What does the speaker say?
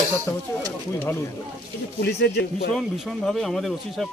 হচ্ছে খুবই ভালো উদ্যোগ। পুলিশের যে ভীষণভাবে আমাদের ওসি সাহেব।